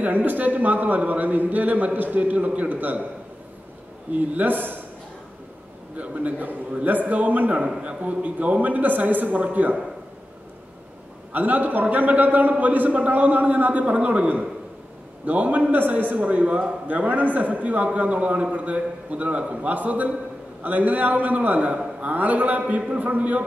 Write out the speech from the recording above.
രണ്ട് സ്റ്റേറ്റ് മാത്രമല്ല പറയുന്നത്, ഇന്ത്യയിലെ മറ്റ് സ്റ്റേറ്റുകളൊക്കെ എടുത്താൽ ഈ ലെസ് ഗവൺമെന്റാണ്. അപ്പോൾ ഈ ഗവൺമെന്റിന്റെ സൈസ് കുറയ്ക്കുക, അതിനകത്ത് കുറയ്ക്കാൻ പറ്റാത്തതാണ് പോലീസും പട്ടാളമെന്നാണ് ഞാൻ ആദ്യം പറഞ്ഞു തുടങ്ങിയത്. ഗവൺമെന്റിന്റെ സൈസ് കുറയുക, ഗവേണൻസ് എഫക്റ്റീവ് ആക്കുക എന്നുള്ളതാണ് ഇപ്പോഴത്തെ മുദ്രാവാക്യം. വാസ്തവത്തിൽ അതെങ്ങനെയാകും എന്നുള്ളതല്ല, ആളുകളെ പീപ്പിൾ ഫ്രണ്ട്ലിയോ.